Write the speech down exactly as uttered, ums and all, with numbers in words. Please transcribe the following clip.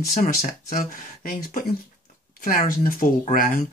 Somerset. So things putting flowers in the foreground.